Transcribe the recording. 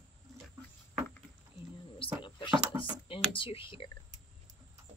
And I'm just going to push this into here.